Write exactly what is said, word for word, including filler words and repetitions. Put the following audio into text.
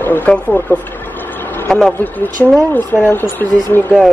Конфорков она выключена, несмотря на то, что здесь мигают.